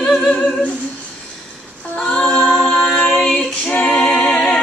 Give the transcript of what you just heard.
I care.